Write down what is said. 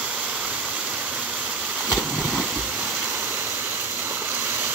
(no speech)